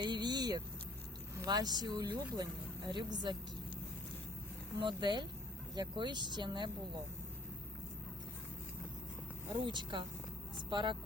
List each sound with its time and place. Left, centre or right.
0.0 s vehicle: right
1.5 s speech: right
2.9 s speech: right
4.8 s speech: right
9.5 s speech: right